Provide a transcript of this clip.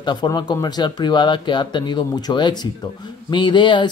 Plataforma comercial privada que ha tenido mucho éxito. Mi idea es